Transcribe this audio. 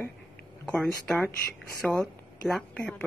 cornstarch, salt, black pepper.